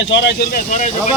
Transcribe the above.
84 રૂપિયા, 84.